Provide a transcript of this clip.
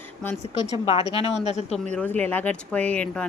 మనసుకి కొంచెం బాధగానే ఉంది, అసలు 9 రోజులు ఎలా గడిచిపోయాయి ఏంటో.